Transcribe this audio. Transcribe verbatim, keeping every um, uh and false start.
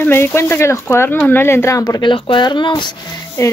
Me di cuenta que los cuadernos no le entraban porque los cuadernos...